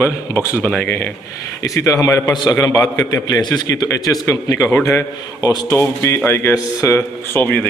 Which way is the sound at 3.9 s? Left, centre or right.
Left.